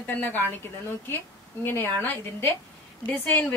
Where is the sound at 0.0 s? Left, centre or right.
Left.